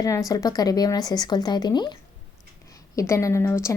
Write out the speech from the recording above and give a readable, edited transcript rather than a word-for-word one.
ನಾನು ಸ್ವಲ್ಪ ಕರಿಬೇವನ್ನ ಸೇರಿಸ್ಕೊಳ್ತಾ ಇದ್ದೀನಿ. ಇದನ್ನು ನಾವು ಚೆನ್ನಾಗಿ.